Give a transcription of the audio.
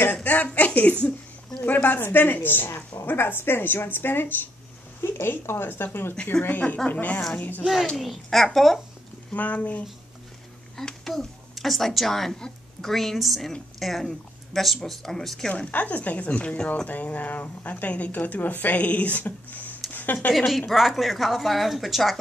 At that face. What about spinach? What about spinach? You want spinach? He ate all that stuff when it was pureed, but now he's just like... Apple? Mommy. Apple. It's like John. Greens and vegetables almost kill him. I just think it's a 3-year-old thing now. I think they go through a phase. Get him to eat broccoli or cauliflower. I have to put chocolate.